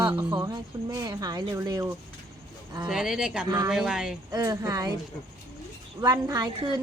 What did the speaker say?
ขอให้คุณแม่หายเร็วๆ จะได้กลับมาไว เออหาย วันหายคืน